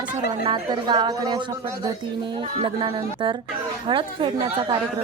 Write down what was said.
सर्वांना. तर गावाकडे अशा पद्धतीने लग्नानंतर हळद फेडण्याचा कार्यक्रम.